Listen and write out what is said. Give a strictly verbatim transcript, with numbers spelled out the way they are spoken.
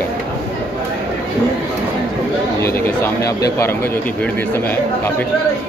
ये देखिए सामने आप देख पा रहे होंगे जो कि भीड़ भी इस समय है काफ़ी।